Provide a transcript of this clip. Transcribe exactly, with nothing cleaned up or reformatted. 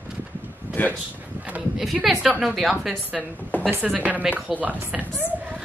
Which, I mean, if you guys don't know The Office, then this isn't gonna make a whole lot of sense.